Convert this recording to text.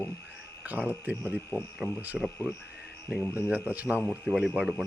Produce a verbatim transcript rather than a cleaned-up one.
காலத்தை மதிப்போம், ரொம்ப சிறப்பு. நீங்கள் முடிஞ்சால் தட்சிணாமூர்த்தி வழிபாடு பண்ண.